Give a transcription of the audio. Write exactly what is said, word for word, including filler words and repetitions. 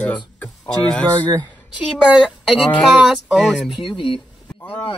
Cheeseburger. Cheeseburger. Egg and All right, cast. Oh, it's puby. All right.